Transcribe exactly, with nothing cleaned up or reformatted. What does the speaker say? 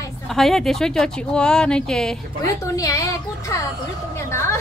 Hay là để số cho chị qua này chị. Ui tôi nè, cô thà, tôi tôi nè đó.